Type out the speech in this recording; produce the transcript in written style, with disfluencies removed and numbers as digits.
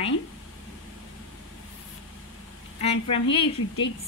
And from here if you take